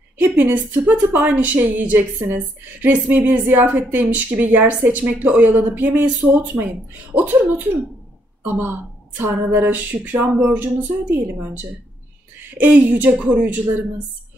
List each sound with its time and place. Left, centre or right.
0.2 s a woman's voice: right